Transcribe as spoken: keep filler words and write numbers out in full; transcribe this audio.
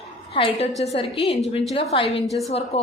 Height వచ్చేసరికి ఇంచుమించుగా five inches వరకు.